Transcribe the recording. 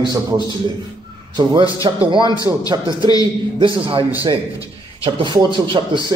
You're supposed to live. So verse chapter 1 till chapter 3, this is how you saved. Chapter 4 till chapter 6.